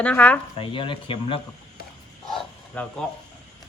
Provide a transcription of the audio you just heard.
นะคะ ใส่เยอะแล้วเค็มแล้วก็เราก็